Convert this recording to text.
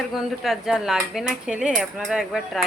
গন্ধটা যা লাগবে না খেলে, আপনারা একবার ট্রাই।